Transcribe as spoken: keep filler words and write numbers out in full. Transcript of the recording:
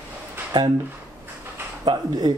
And but it,